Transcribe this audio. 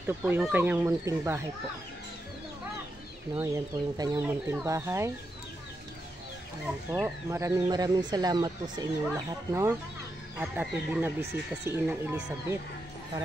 Ito po yung kanyang munting bahay po. No, yan po yung kanyang munting bahay. Ayan po. Maraming maraming salamat po sa inyong lahat, no? At ating din nabisita si Inang Elizabeth. Para